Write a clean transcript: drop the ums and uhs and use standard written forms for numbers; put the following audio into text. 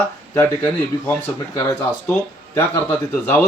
त्या ठिकाणी AB form submit करायचा असतो, त्याकरता तिथं जावं.